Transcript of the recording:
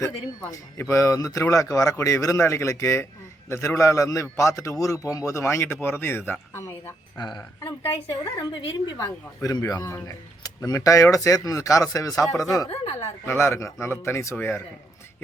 விரும்பி வாங்குவாங்க. இப்போ வந்து திருவிழாக்கு வரக்கூடிய விருந்தாளிகளுக்கு இல்லை திருவிழாவில் வந்து பார்த்துட்டு ஊருக்கு போகும்போது வாங்கிட்டு போகிறதும் இதுதான். ஆமாம், இதுதான். ஆனால் மிட்டாய் சேவு தான் ரொம்ப விரும்பி வாங்குவாங்க. விரும்பி வாங்குவாங்க. இந்த மிட்டாயோட சேர்த்து இந்த கார சேவை சாப்பிட்றதும் நல்லா இருக்கும். நல்லா இருக்கும், நல்ல தனி சுவையாக இருக்கும்.